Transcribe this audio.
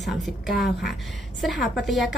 39 ค่ะ สถาปัตยกรรม